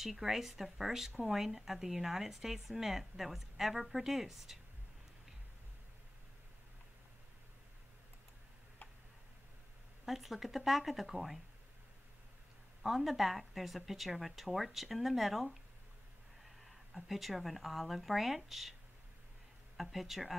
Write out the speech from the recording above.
She graced the first coin of the United States Mint that was ever produced. Let's look at the back of the coin. On the back, there's a picture of a torch in the middle, a picture of an olive branch, a picture